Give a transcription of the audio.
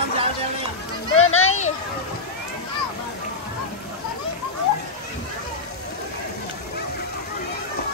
Menai.